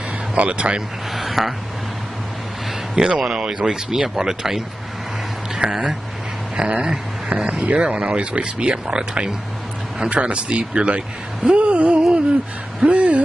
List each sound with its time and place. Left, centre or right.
0.3 s speech: right
1.1 s a sound: centre
3.0 s speech: centre